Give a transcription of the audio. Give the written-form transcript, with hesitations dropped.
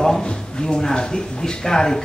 Di una discarica.